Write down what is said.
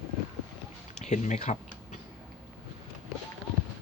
เห็นไหมครับ